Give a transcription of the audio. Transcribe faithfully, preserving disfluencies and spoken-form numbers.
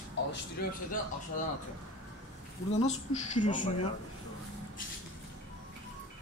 Alıştırıyorum şeyden aşağıdan atıyorum. Burada nasıl kuş uçuruyorsun ya?